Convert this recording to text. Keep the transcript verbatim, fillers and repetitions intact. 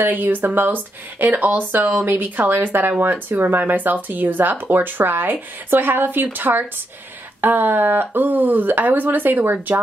That I use the most, and also maybe colors that I want to remind myself to use up or try. So I have a few Tarte, uh, ooh, I always want to say the word John.